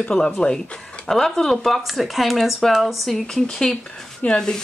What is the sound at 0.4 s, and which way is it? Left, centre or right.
Speech, centre.